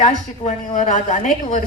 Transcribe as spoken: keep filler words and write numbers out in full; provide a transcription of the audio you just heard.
त्या शिकवणीवर आज अनेक वर्ष.